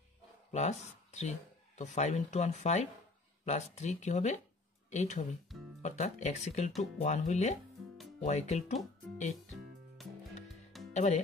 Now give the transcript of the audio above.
Plus 3। তো 5 into 1 5 plus 3 কী হবে? 8 হবে। অর্থাৎ x equal to 1 হইলে Y equal to 8। এবারে।